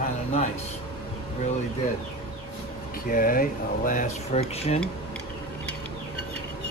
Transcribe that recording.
Kind of nice. Really did. Okay, last friction.